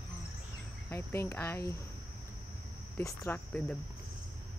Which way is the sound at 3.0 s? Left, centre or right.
Centre.